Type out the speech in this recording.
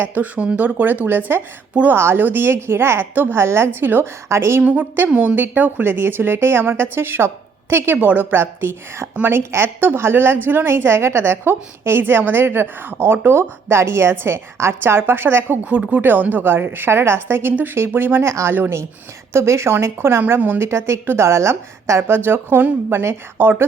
এত সুন্দর করে তুলেছে, পুরো আলো দিয়ে ঘেরা, এত ভাল লাগছিল। আর এই মুহূর্তে মন্দিরটাও খুলে দিয়েছিল, এটাই আমার কাছে সব থেকে বড় প্রাপ্তি। মানে এত ভালো লাগছিল না এই জায়গাটা। দেখো এই যে আমাদের অটো দাঁড়িয়ে আছে, আর চারপাশটা দেখো ঘুটঘুটে অন্ধকার, সারা রাস্তায় কিন্তু সেই পরিমাণে আলো নেই। তো বেশ অনেকক্ষণ আমরা মন্দিরটাতে একটু দাঁড়ালাম, তারপর যখন মানে অটো